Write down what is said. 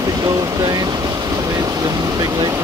It goes down away into the big lake.